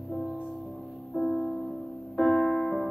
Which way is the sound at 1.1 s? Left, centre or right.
Left.